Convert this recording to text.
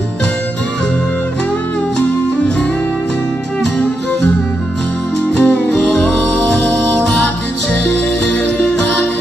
Oh, rocking chairs, rocking.